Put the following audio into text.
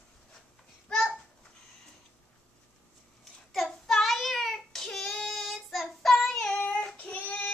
Well, the fire kids, the fire kids.